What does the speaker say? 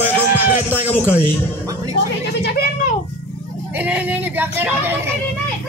Kau Pak Kereta kamu gawe. Oke, cabe-cabean kau. Ini, biar kira ini.